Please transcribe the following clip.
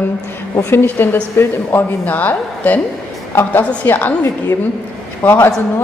Wo finde ich denn das Bild im Original? Denn auch das ist hier angegeben. Ich brauche also nur